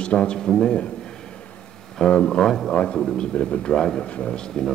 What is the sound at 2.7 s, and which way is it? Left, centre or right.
A man's voice, left.